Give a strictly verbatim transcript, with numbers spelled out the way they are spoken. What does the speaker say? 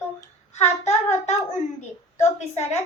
हा तर होता उंदीर. तो पिसाऱ्या.